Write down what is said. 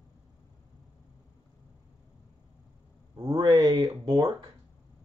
Ray Bourque.